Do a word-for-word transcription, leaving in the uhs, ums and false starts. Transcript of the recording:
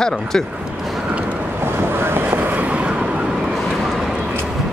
Hat on too.